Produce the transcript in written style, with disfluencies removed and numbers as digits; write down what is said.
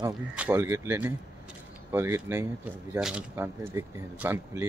अभी कोलगेट लेने, कोलगेट नहीं है तो अभी जा रहा हूँ दुकान पे, देखते हैं दुकान खुली।